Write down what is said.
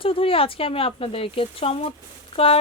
চৌধুরী। আজকে আমি আপনাদেরকে চমৎকার।